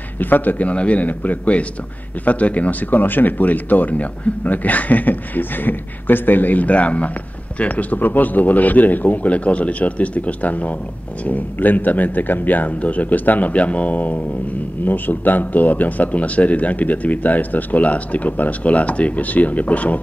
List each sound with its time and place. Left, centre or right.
0.2 s speech: left